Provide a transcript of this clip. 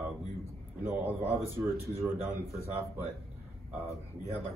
We, you know, obviously we were 2-0 down in the first half, but we had like